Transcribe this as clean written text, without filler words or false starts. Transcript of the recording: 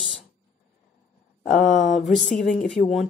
Receiving if you want.